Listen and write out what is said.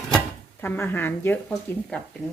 ทำอาหารเยอะเพราะกินกลับเป็น